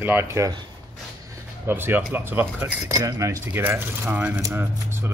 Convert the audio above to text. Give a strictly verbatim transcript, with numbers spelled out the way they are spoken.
Like uh, obviously lots of offcuts that you don't manage to get out at the time, and uh, sort of.